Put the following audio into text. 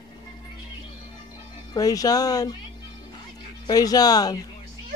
Rajon. Rajon.